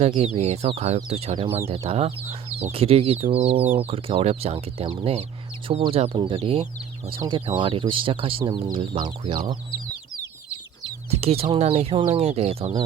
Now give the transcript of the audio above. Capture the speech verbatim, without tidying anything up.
에 비해서 가격도 저렴한 데다 뭐 기르기도 그렇게 어렵지 않기 때문에 초보자분들이 청계 병아리로 시작하시는 분들도 많고요. 특히 청란의 효능에 대해서는.